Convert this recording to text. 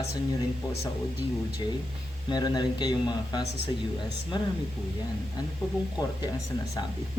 Kaso nyo rin po sa DOJ, meron na rin kayong mga kaso sa US, marami po yan. Ano pa pong korte ang sinasabi?